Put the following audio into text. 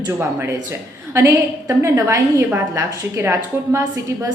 જોવા મળે છે. અને તમને નવાઈની એ વાત લાગશે કે રાજકોટમાં સિટી બસ.